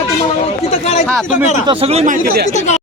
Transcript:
हा, तुम्ही तिथं सगळी माहिती द्या.